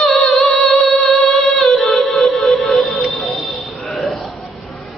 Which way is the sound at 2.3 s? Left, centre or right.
Centre.